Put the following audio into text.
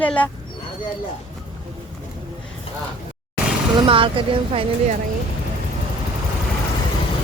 അല്ല, നമ്മൾ മാർക്കറ്റിൽ നിന്ന് ഫൈനലി ഇറങ്ങി.